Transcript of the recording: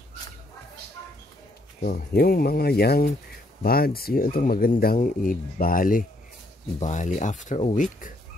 So, yung mga young buds, yun itong magandang ibali. Ibali after a week.